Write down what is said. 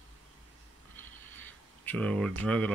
C'è l'originale della.